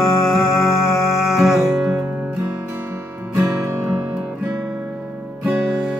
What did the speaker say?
(no speech)